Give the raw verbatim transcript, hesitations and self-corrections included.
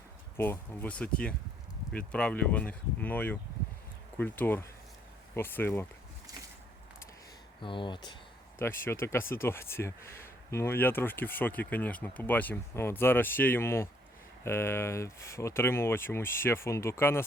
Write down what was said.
По висоті відправлюваних мною культур посилок. От. Так що така ситуація. Ну, я трошки в шокі, звісно, побачимо. От, зараз ще йому е, отримувачу ще фундука.